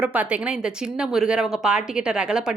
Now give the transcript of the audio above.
அப்புறம் பார்த்தீங்கன்னா இந்த சின்ன முருகர் அவங்க பாட்டி கிட்ட ரகலை பண்ணி.